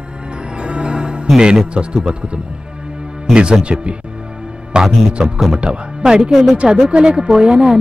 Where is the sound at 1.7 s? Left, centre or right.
Right.